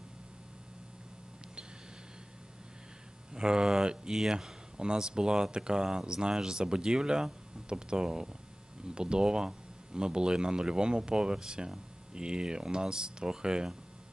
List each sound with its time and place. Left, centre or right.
3.3 s speech: centre